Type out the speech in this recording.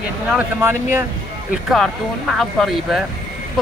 دينار 800 الكارتون مع الضريبة.